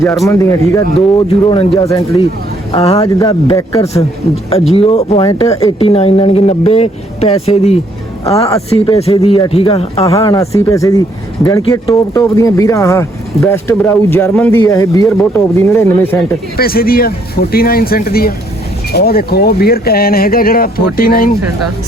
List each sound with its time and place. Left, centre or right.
0.0 s speech: centre
16.6 s speech: left